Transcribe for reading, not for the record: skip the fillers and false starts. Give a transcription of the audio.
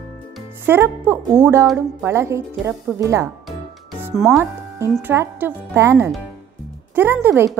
சிறப்பு ஊடாடும் பலகை திறப்பு விழா, smart interactive panel திறந்து வைப்ப.